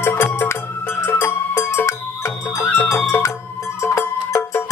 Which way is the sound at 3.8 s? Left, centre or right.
Left.